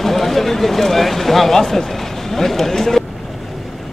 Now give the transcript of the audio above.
వాస్తవం సార్.